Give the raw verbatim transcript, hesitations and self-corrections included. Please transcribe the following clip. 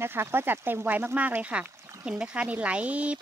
นะคะ ก็จะเต็มไวมากๆเลยค่ะ เห็นไหมคะนี่ไหล